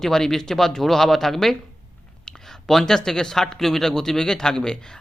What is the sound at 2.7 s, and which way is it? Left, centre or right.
Speech, centre.